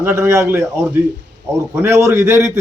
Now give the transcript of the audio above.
ಸಂಘಟನೆಗೆ ಆಗಲಿ, ಅವ್ರ ಕೊನೆಯವರೆಗೂ ಇದೇ ರೀತಿ.